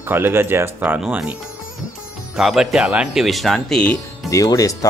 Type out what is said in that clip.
కలుగజేస్తాను అని. కాబట్టి అలాంటి విశ్రాంతి దేవుడు ఇస్తా.